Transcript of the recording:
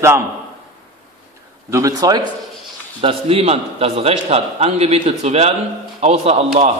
Islam. Du bezeugst, dass niemand das Recht hat, angebetet zu werden, außer Allah.